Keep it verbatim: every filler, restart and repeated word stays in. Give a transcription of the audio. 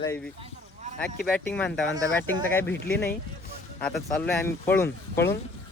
अख्खी बॅटिंग म्हणता म्हणता बॅटिंग तर काही भेटली नाही. आता चाललोय आम्ही पळून पळून.